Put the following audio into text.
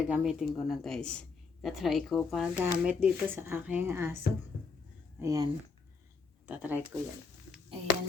Gamitin ko na, guys. Tatry ko pa gamit dito sa aking aso. Ayan. Tatry ko yan. Ayan.